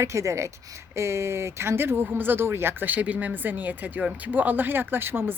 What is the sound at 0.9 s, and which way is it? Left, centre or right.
Speech, right.